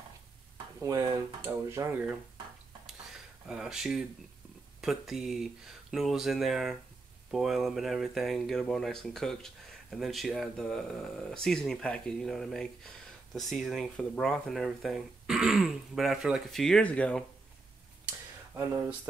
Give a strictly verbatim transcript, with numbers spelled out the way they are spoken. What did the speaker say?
When I was younger, uh, she'd put the noodles in there, boil them and everything, get them all nice and cooked, and then she'd add the seasoning packet, you know, to make the seasoning for the broth and everything. But after like a few years ago, I noticed